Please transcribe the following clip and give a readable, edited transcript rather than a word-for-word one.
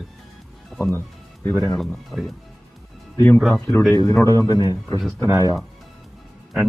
ഒന്ന് വിവരങ്ങളൊന്ന് അറിയാം. ടീം ഡ്രാഫ്റ്റിലൂടെ ഇതിനോടകം തന്നെ പ്രശസ്തനായ.